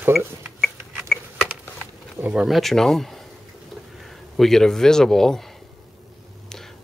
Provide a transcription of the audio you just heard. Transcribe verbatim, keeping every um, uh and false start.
Foot of our metronome, we get a visible